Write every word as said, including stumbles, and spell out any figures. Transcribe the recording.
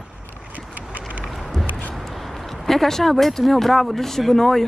E că așa, băietul meu, bravo, duce și gunoiul.